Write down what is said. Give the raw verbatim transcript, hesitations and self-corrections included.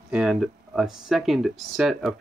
And a second set of